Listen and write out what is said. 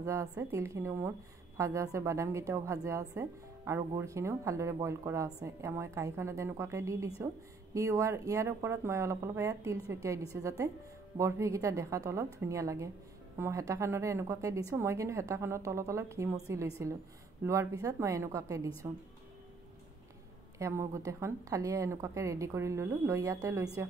আছে, তিলখিনিও মোৰ ভাজা আছে, বাদামকেইটাও ভাজা আছে আৰু গুড়খিনিও ভালদৰে বইল কৰা আছে। এয়া মই কাঁহীখনত এনেকুৱাকৈ দি দিছোঁ। দি ইয়াৰ ওপৰত মই অলপ অলপ এয়া তিল ছটিয়াই দিছোঁ, যাতে বৰফিকেইটা দেখাত অলপ ধুনীয়া লাগে। মই হেতাখনেৰে এনেকুৱাকৈ দিছোঁ। মই কিন্তু হেতাখনৰ তলত অলপ ঘি মচি লৈছিলোঁ, লোৱাৰ পিছত মই এনেকুৱাকৈ দিছোঁ। এয়া মোৰ গোটেইখন থালিয়ে এনেকুৱাকৈ ৰেডি কৰি ল'লোঁ। লৈ ইয়াতে লৈছোঁ।